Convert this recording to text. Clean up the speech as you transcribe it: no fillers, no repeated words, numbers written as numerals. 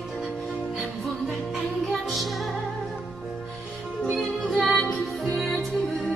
Nem von be engem sem, mindenki félti őt.